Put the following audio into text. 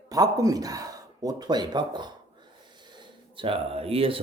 바꾸입니다. 오토바이 바쿠. 자, 위에서.